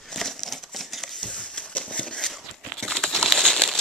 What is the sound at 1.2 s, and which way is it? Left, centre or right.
Horse, left.